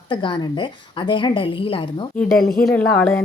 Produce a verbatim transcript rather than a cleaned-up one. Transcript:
ഖാൻ ഉണ്ട്. അദ്ദേഹം ഡൽഹിയിലായിരുന്നു. ഈ ഡൽഹിയിലുള്ള ആൾ.